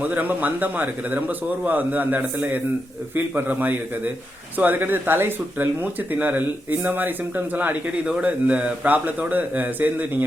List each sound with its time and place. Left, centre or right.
0.0 s speech: centre